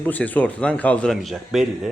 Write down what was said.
Bu sesi ortadan kaldıramayacak belli.